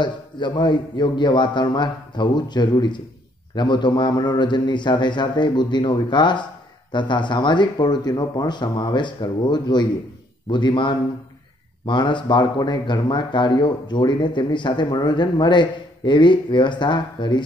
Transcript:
સમય યોગ્ય વાતાવરણમાં થવું જરૂરી છે. રમતોમાં મનોરંજનની સાથે સાથે બુદ્ધિનો વિકાસ તથા સામાજિક પ્રવૃત્તિનો પણ સમાવેશ કરવો જોઈએ. બુદ્ધિમાન માણસ બાળકોને ઘરમાં કાર્યો જોડીને તેમની સાથે મનોરંજન મળે એવી વ્યવસ્થા કરી.